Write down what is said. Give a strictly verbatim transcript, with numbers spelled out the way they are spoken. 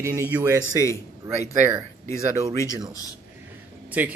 In the U S A, right there. These are the originals. Take